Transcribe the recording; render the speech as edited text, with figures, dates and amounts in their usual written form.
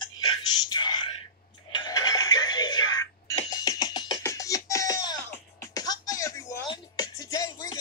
Next time. Yeah! Hi, everyone! Today we're